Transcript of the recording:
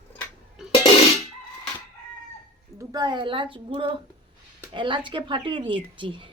দুটো এলাচ গুঁড়ো, এলাচকে ফাটিয়ে দিচ্ছি।